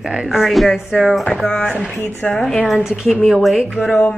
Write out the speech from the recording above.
Guys. All right, you guys, so I got some pizza, and to keep me awake, good old